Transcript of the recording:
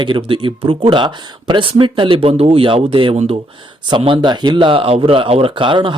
ಆಗಿರ್ಬೋದು, ಇಬ್ಬರು ಕೂಡ ಪ್ರೆಸ್ ಮೀಟ್ನಲ್ಲಿ ಬಂದು ಯಾವುದೇ ಒಂದು ಸಂಬಂಧ ಇಲ್ಲ, ಅವರ ಕಾರಣ.